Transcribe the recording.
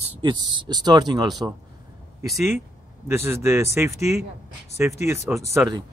It's starting also. You see, this is the safety. Safety is starting.